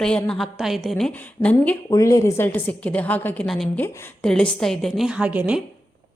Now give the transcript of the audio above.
ಸ್ಪ್ರೇಯನ್ನು ಹಾಕ್ತಾ ಇದ್ದೇನೆ. ನನಗೆ ಒಳ್ಳೆ ರಿಸಲ್ಟ್ ಸಿಕ್ಕಿದೆ, ಹಾಗಾಗಿ ನಾನು ನಿಮಗೆ ತಿಳಿಸ್ತಾ ಇದ್ದೇನೆ. ಹಾಗೆಯೇ.